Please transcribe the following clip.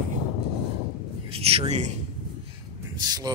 This tree slow.